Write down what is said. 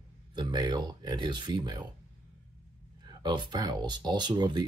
the male and his female. Of fowls, also of the